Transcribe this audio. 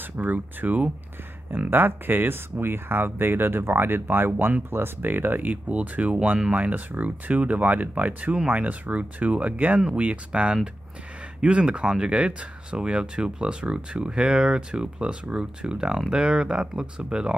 Root 2. In that case, we have beta divided by 1 plus beta equal to 1 minus root 2 divided by 2 minus root 2. Again, we expand using the conjugate. So we have 2 plus root 2 here, 2 plus root 2 down there. That looks a bit